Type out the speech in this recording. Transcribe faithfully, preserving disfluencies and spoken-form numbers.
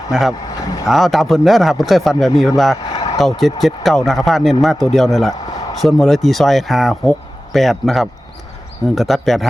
นะครับเอาตามเพิ่นเด้อนะครับเพิ่นเคยฟันแบบนี้เพิ่นว่าเก้าเจ็ดเจ็ดเก้านะครับพาเน้นมาตัวเดียวนี่แหละส่วนหมดเลยตีซอยห้าหกแปดนะครับ อืมก็ตัดแปด